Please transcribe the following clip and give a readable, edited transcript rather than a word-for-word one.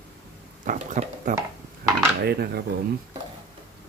ตับครับตับหั่นไว้นะครับผม